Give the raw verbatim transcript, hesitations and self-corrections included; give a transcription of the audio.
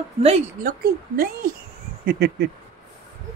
नहीं लकी नहीं।